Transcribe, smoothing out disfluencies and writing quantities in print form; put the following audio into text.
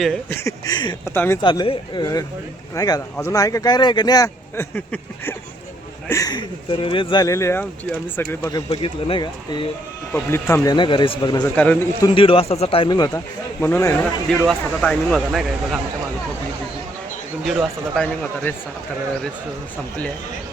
आता आम्ही चाललोय नाही का, अजून आहे का काय रे गण्या? तर रेस झालेली आहे आमची. आम्ही सगळे बघितलं नाही का, ते पब्लिक थांबले नाही का रेस बघण्यासाठी, कारण इथून 1:30 वाजताचा टायमिंग होता म्हणून आहे ना, 1:30 वाजताचा टायमिंग होता नाही का. बघा आमच्या मागे पब्लिक बिब्लिक. इथून 1:30 वाजताचा टायमिंग होता रेसचा, तर रेस संपली आहे.